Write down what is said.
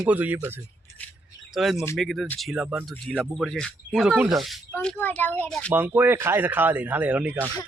બંકો જોઈએ પછી. તો મમ્મીએ કીધું જી લાવવાનું, તો જી લાવવું પડશે. હું છે, કોણ છે? બંકો એ ખાય છે, ખાવા દઈને હાલ હેરો નહીં કામ.